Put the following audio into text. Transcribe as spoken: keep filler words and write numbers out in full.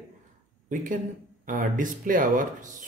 We can uh, display our.